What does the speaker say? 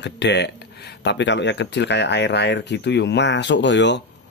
Gede. Tapi kalau yang kecil kayak air-air gitu yo masuk toh yo.